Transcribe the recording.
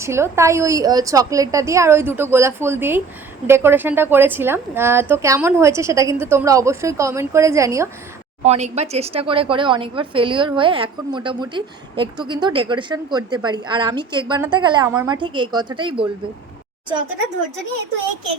ছিল, তাই ওই চকলেটটা দিয়ে আর ওই দুটো গোলাপ ফুল দিয়েই ডেকোরেশনটা করেছিলাম। তো কেমন হয়েছে সেটা কিন্তু তোমরা অবশ্যই কমেন্ট করে জানিও। অনেকবার চেষ্টা করে করে অনেকবার ফেলিওর হয়ে এখন মোটামুটি একটু কিন্তু ডেকোরেশন করতে পারি। আর আমি কেক বানাতে গেলে আমার মা ঠিক এই কথাটাই বলবে, যতটা ধৈর্য নিয়ে তুই এই কেক।